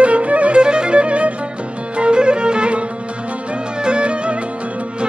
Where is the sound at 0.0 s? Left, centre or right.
Right.